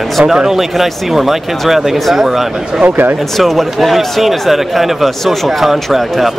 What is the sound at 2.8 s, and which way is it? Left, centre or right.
Speech, right.